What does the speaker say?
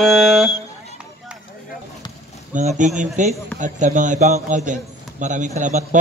Mga dingin face at sa mga ibang audience. Maraming salamat po.